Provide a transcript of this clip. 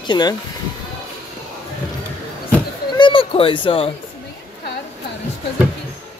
Aqui, né? Mesma coisa, ó. Isso nem é caro, cara. As coisas aqui.